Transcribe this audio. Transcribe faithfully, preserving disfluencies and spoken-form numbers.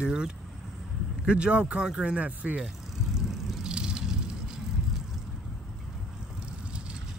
Dude. Good job conquering that fear.